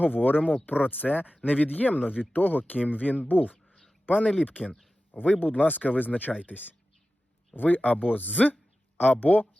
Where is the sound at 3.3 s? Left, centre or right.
Left.